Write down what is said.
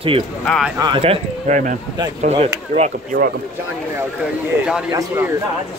To you. All right. Okay? All right, man. Thank you. Sounds good. You're welcome. You're welcome. Johnny now, cuz you Johnny of the year.